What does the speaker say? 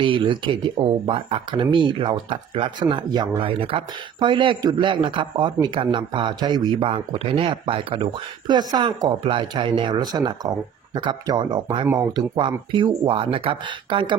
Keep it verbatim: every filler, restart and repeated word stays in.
หรือ เค ที โอ by Academy เราตัดลักษณะอย่างไรนะครับพอยแรกจุดแรกนะครับออสมีการนำพาใช้หวีบางกดให้แนบปลายกระดก เพื่อสร้างกรอบลายชายแนวลักษณะของนะครับจรออกมาให้มองถึงความผิวหวานนะครับ การกำ